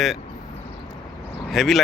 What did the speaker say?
Heavy.